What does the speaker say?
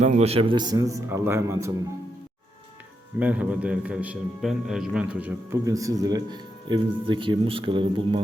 Ulaşabilirsiniz. Allah'a emanet olun. Merhaba değerli kardeşlerim. Ben Ercüment Hoca. Bugün sizlere evinizdeki muskaları bulma